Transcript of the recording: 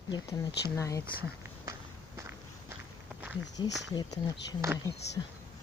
Лето начинается. Здесь лето начинается.